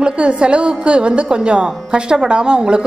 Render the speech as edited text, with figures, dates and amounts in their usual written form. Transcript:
உங்களுக்கு செலவுக்கு வந்து கொஞ்சம் கஷ்டப்படாமல் உங்களுக்கு.